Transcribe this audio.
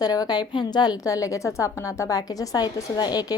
सर्व काही फॅन झालं तर लगेचच आपण आता बाकीचे साहित्यसुद्धा एक एक.